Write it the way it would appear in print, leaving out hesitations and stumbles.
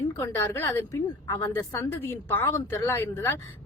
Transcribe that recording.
கொண்டார்கள். அதன் பின் அந்த சந்ததியின் பாவம் திரளாயிருந்ததால்.